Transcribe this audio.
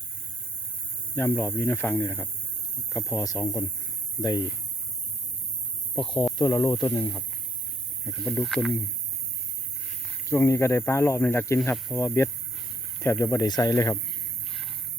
ยามรอบอยู่ในฝั่งนี่แหละครับ กับพ่อสองคน ได้ ปลาค่อตัวละโลตัวหนึ่งครับ แล้วก็ปลาดุกตัวหนึ่ง ช่วงนี้ก็ได้ปลารอบนี่ละกินครับ เพราะว่าเบ็ด แทบจะบ่ได้ใส่เลยครับ